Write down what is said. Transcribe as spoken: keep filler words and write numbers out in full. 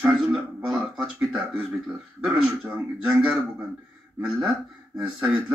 Bolalar qochib ketardi o'zbeklar. Bir umr jangari bo'lgan millat sovetlar.